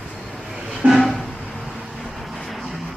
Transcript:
(no speech)